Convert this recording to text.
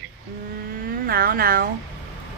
หนาวหนาว